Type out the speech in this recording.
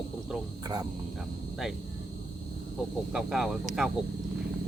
ตรง ครับ ๆครับได้6699แล้วก็96